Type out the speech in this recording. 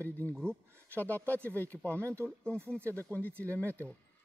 Din grup și adaptați-vă echipamentul în funcție de condițiile meteo.